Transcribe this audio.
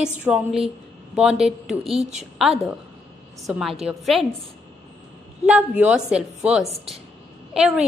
Strongly bonded to each other. So my dear friends, love yourself first. Every